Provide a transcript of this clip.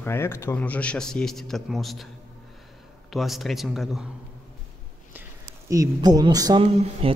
Проект, он уже сейчас есть, этот мост, в 23 году. И бонусом.